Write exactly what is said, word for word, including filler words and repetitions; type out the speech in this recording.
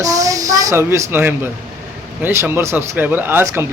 सव्वीस नोव्हेंबर म्हणजे शंभर सबस्क्रायबर आज कंप्लीट.